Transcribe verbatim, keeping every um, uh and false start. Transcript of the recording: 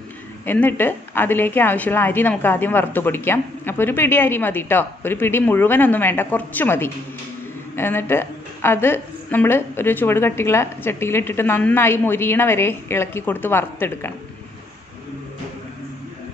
എന്നിട്ട് അതിലേക്ക് ആവശ്യമുള്ള അരി നമുക്ക് ആദ്യം വറുത്ത് പൊടിക്കാം. അപ്പോൾ ഒരു പിടി അരി മതി കേട്ടോ, ഒരു പിടി മുഴുവനൊന്നും വേണ്ട, കുറച്ച് മതി. എന്നിട്ട് അത് നമ്മൾ ഒരു ചുവട് കട്ടിയുള്ള ചട്ടിയിലിട്ടിട്ട് നന്നായി മൊരിയണ വരെ ഇളക്കി കൊടുത്ത് വറുത്തെടുക്കണം.